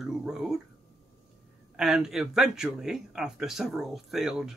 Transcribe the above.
Road, and eventually, after several failed